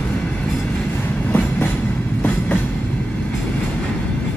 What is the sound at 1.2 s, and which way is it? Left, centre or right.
Train, left.